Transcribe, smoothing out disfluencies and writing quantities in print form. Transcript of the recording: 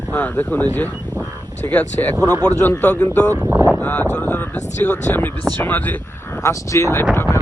হ্যাঁ দেখুন এই যে, ঠিক আছে, এখনো পর্যন্ত কিন্তু জোরে জোরে বৃষ্টি হচ্ছে। আমি বৃষ্টির মাঝে আসছি লাইভটা।